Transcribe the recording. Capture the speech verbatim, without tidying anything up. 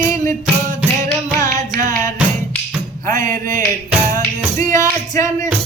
তোদের মাঝারে, হায় রে ডাক দিয়াছেন।